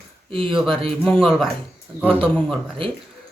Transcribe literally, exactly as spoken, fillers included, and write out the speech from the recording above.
ইয়ে বারে মঙ্গলবারে, গত মঙ্গলবারে।